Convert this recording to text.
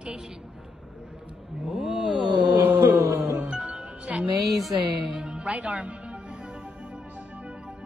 Rotation. Oh, Check. Amazing. Right arm.